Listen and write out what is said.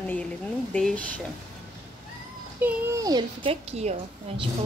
Nele, ele não deixa. Sim, ele fica aqui, ó. A gente